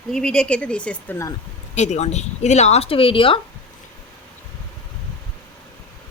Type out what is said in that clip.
ఈ వీడియోకి అయితే తీసేస్తున్నాను. ఇదిగోండి, ఇది లాస్ట్ వీడియో.